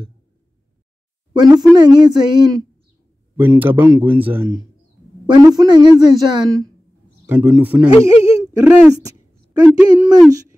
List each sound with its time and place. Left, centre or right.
1.3 s speech: centre